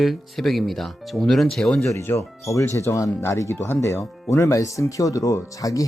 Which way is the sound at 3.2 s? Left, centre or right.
Left.